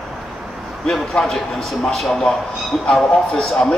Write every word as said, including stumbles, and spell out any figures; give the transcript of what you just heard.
We have a project, and I said, mashallah, we, our office, our main